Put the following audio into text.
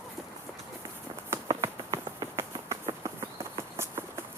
(no speech)